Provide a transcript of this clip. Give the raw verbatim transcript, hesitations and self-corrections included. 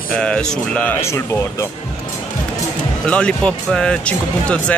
eh, sul, sul bordo. Lollipop cinque punto zero.